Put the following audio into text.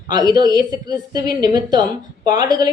இதோ இயேசு கிறிஸ்துவின் நிமித்தம் பாடுகளை.